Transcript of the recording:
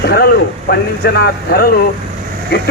ధరలు, పండించిన ధరలు.